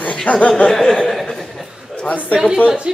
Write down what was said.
Ale z tego.